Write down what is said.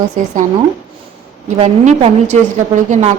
చేసాను. ఇవన్నీ పనులు చేసేటప్పటికి నాకు.